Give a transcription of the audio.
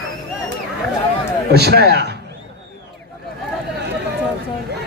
వచ్చినాయా?